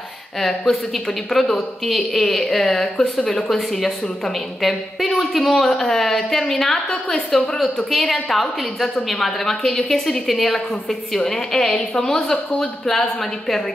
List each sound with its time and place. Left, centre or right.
0.4 s a woman's voice: centre